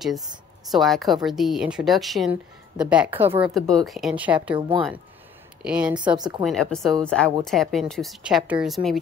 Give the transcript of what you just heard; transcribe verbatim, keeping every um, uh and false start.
So I cover the introduction, the back cover of the book, and chapter one. In subsequent episodes, I will tap into chapters, maybe.